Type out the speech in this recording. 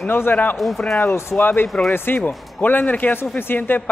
Nos dará un frenado suave y progresivo, con la energía suficiente.